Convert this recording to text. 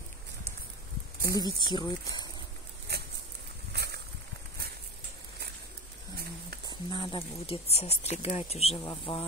Левитирует. Вот. Надо будет состригать уже лаванду.